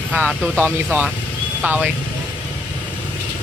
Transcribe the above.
啊，拄大面线，包的。